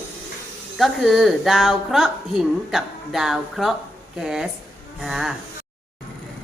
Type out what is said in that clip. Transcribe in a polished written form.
ก็คือดาวเคราะห์หินกับดาวเคราะห์แก๊สค่ะ